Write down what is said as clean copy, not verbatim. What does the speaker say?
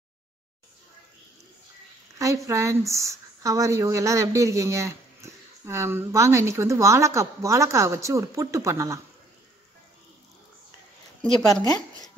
Hi friends, how are you? எல்லோரும் எப்படி இருக்கீங்க? வாங்க, இன்றைக்கி வந்து வாழைக்காய் வச்சு ஒரு புட்டு பண்ணலாம். இங்கே பாருங்கள்.